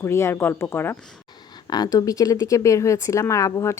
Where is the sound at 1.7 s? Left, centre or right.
Left.